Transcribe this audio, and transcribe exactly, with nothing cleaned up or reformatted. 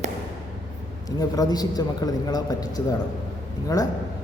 നിങ്ങൾ പ്രതീക്ഷിച്ച മക്കൾ നിങ്ങളെ പറ്റിച്ചതാണ്. നിങ്ങളെ.